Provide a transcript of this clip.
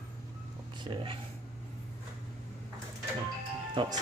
โอเค